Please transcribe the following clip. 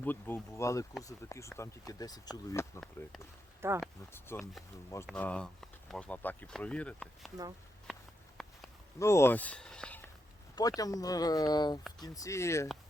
Бо бували курси такі, що там тільки 10 чоловік, наприклад. Так. Ну, це можна так і провірити. Ну. Ну ось. Потім в кінці.